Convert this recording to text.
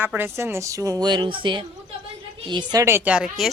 આપણે છે ને શું વરું છે એ સડે ત્યારે કે.